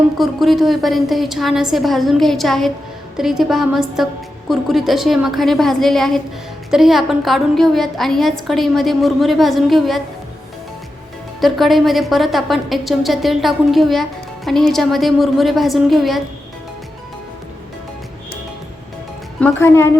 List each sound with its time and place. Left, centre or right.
0.2 s a woman's voice: centre
11.3 s a woman's voice: centre
19.4 s a woman's voice: centre